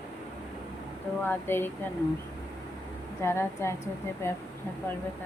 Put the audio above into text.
তো আর দেরি কেন? যারা চাইছো যে ব্যবসা করবে।